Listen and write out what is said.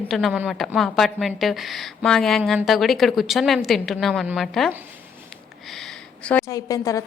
తింటున్నాం అనమాట. మా అపార్ట్మెంట్ మా గ్యాంగ్ అంతా కూడా ఇక్కడ కూర్చొని మేము తింటున్నాం అనమాట. సో అయిపోయిన తర్వాత.